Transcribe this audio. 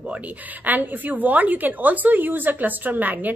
Body. And if you want, you can also use a cluster magnet.